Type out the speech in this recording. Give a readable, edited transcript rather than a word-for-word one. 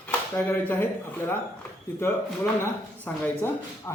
काय करायचं आहे आपल्याला तिथं मुलांना सांगायचं आहे.